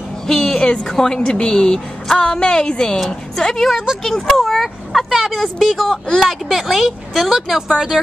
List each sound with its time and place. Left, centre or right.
0.3 s a sound: centre
0.8 s a woman's voice: centre
7.9 s speech: centre